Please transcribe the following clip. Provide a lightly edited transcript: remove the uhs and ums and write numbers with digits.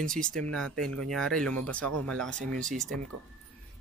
System natin, kunyari lumabas ako, malakas immune system ko.